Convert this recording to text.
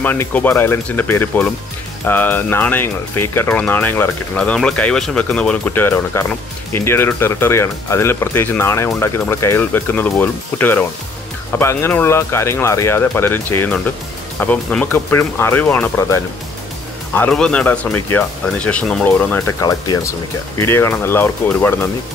നിക്കോബാർ ഐലൻഡ്സിന്റെ പേരിൽ പോലും നാണയങ്ങൾ, ഫേക്കായിട്ടുള്ള നാണയങ്ങൾ ഇറക്കിയിട്ടുണ്ട്. അത് നമ്മൾ കൈവശം വെക്കുന്ന പോലും കുറ്റകരമാണ്. കാരണം ഇന്ത്യയുടെ ഒരു ടെറിട്ടറിയാണ്, അതിൽ പ്രത്യേകിച്ച് നാണയം ഉണ്ടാക്കി നമ്മൾ കയ്യിൽ വെക്കുന്നത് പോലും കുറ്റകരമാണ്. അപ്പോൾ അങ്ങനെയുള്ള കാര്യങ്ങൾ അറിയാതെ പലരും ചെയ്യുന്നുണ്ട്. അപ്പം നമുക്കെപ്പോഴും അറിവാണ് പ്രധാനം. അറിവ് നേടാൻ ശ്രമിക്കുക, അതിനുശേഷം നമ്മൾ ഓരോന്നായിട്ട് കളക്ട് ചെയ്യാൻ ശ്രമിക്കുക. വീഡിയോ കാണാൻ എല്ലാവർക്കും ഒരുപാട് നന്ദി.